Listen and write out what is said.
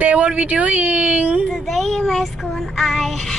Today what we doing? Today in my school I